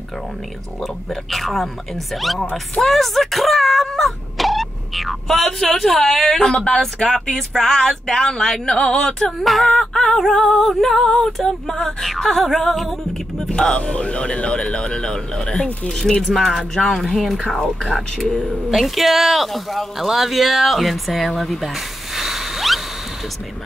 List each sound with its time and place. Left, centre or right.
1.3 s speech: centre
2.8 s speech: centre
9.4 s speech: centre
13.5 s speech: centre
18.7 s speech: centre
22.1 s a sound: centre